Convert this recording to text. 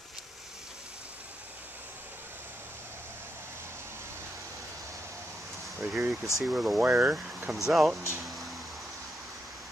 Right here you can see where the wire comes out.